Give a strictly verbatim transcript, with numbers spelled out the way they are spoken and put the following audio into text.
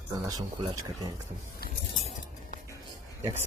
Za naszą kuleczkę piękną. Jak.